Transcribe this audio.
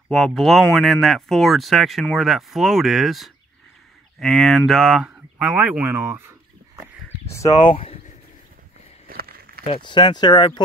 while blowing in that forward section where that float is, and my light went off. So that sensor I put